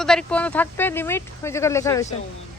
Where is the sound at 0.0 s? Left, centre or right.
Centre.